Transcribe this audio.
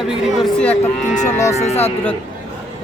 বিক্রি করছি, একটা 300 লস হয়েছে আর দুটো।